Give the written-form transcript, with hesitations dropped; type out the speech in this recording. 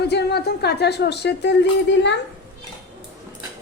চামচের মতন কাঁচা সর্ষের তেল দিয়ে দিলাম।